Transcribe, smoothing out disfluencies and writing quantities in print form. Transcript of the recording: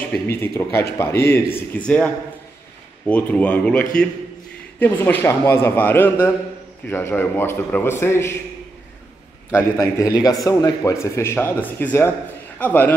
Permitem trocar de parede se quiser. Outro ângulo aqui. Temos uma charmosa varanda, que já já eu mostro para vocês. Ali está a interligação, né, que pode ser fechada se quiser. A varanda.